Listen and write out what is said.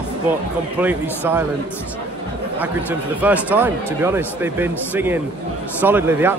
But completely silenced Accrington for the first time, to be honest. They've been singing solidly. The